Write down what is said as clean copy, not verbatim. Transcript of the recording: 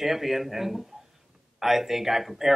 Champion, and I think I prepare.